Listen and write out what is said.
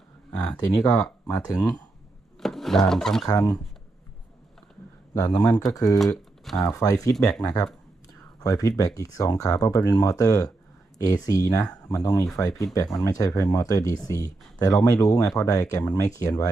ทีนี้ก็มาถึง ด่านสำคัญ ด่านสำคัญก็คือไฟ feedback นะครับ ไฟ feedback อีก 2 ขาเพราะเป็นมอเตอร์ AC นะ มันต้องมีไฟ feedback มันไม่ใช่ไฟมอเตอร์ DC แต่เราไม่รู้ไงเพราะไดแกมันไม่เขียนไว้